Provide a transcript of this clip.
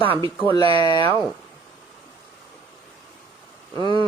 ถามผิดคนแล้ว